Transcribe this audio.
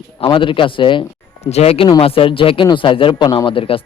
আমাদের কাছে যে কোনো মাছের যে কোনো সাইজের পোনা আমাদের কাছ।